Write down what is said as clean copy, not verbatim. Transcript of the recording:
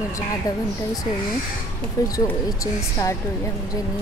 मुझे आधा घंटा ही सोई हूँ और फिर जो इचिंग स्टार्ट हुई है मुझे नींद।